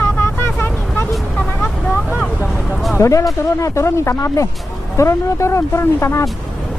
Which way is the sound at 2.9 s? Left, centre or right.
Left.